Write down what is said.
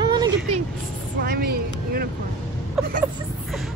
I want to get the slimy unicorn.